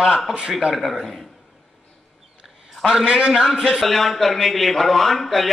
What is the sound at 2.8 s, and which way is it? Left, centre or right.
A man's voice, centre.